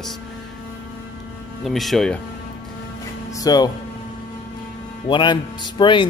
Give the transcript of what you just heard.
Let me show you. So when I'm spraying